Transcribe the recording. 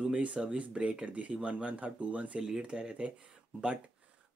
में ही service break कर दी थी, 1-1 था, 2-1 से लीड ले रहे थे, बट।